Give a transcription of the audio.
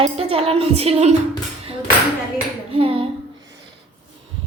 লাইটটা জ্বালানো ছিল না। হ্যাঁ।